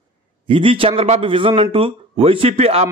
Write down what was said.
ఇది చంద్రబాబు విజన్ అంటూ వైసీపీ ఆ